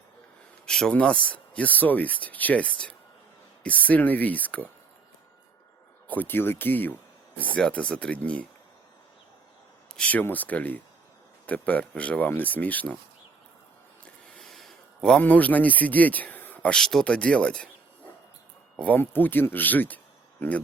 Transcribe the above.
Що в нас є совість, честь і сильне військо. Хотіли Київ взяти за 3 дні. Що, москалі, тепер вже вам не смішно? Вам нужно не сидеть, а что-то делать. Вам Путин жить не.